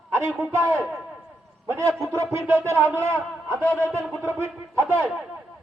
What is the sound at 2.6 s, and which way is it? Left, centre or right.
A man's voice, right.